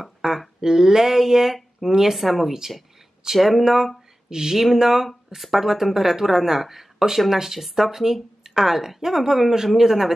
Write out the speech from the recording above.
A leje niesamowicie. Ciemno, zimno, spadła temperatura na 18 stopni, ale ja wam powiem, że mnie to nawet